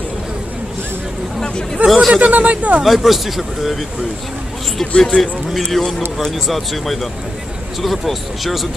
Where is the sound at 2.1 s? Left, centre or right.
Right.